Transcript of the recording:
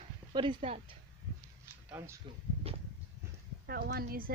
What is that? Dance school. That one is.